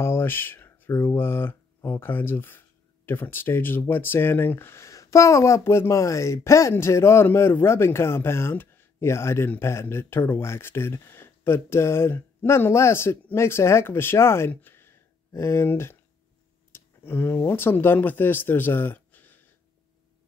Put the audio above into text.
Polish through all kinds of different stages of wet sanding. Follow up with my patented automotive rubbing compound. Yeah, I didn't patent it. Turtle Wax did. But nonetheless, it makes a heck of a shine. And once I'm done with this, there's a